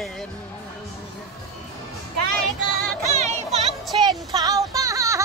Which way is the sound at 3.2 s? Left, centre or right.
Right.